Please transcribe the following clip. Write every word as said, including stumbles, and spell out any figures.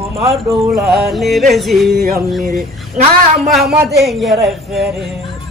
Tuma dɔw la ne bɛ sigi ka miiri, nka mama tɛ n kɛrɛfɛ de.